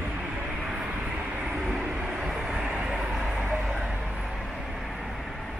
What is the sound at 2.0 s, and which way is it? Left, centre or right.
Vehicle, centre.